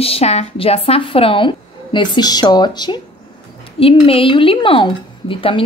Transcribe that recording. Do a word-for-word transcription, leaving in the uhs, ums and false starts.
Chá de açafrão nesse shot e meio limão, vitamina.